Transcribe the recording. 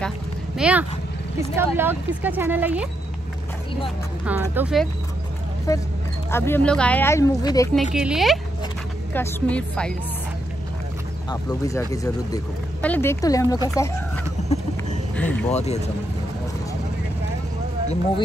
नया किसका ब्लॉग, किसका चैनल है ये? हाँ तो फिर अभी हम लोग आए आज मूवी देखने के लिए, कश्मीर फाइल्स। आप लोग भी जाके जरूर देखो। पहले देख तो ले हम लोग कैसा है। नहीं, बहुत ही अच्छा मूवी है, बहुत ही अच्छा ये मूवी।